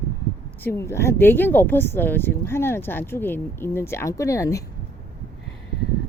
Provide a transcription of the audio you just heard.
지금 한 4개인가 엎었어요. 지금 하나는 저 안쪽에 있는지 안 꺼내놨네요.